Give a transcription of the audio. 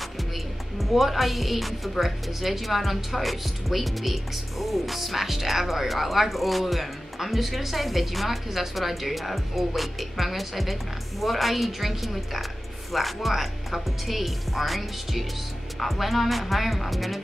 Weird. What are you eating for breakfast? Vegemite on toast, Weet-Bix, ooh, smashed avo. I like all of them. I'm just gonna say Vegemite because that's what I do have, or Weet-Bix, but I'm gonna say Vegemite. What are you drinking with that? Flat white, cup of tea, orange juice. When I'm at home, I'm gonna